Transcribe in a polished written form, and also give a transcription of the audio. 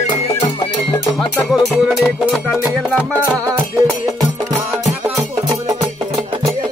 ఎల్లమ్మ నీకు మత్త కొడుకులు నీకు తల్లి ఎల్లమ్మ దేవి ఎల్లమ్మ.